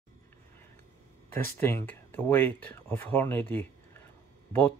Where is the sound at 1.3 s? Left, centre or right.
Centre.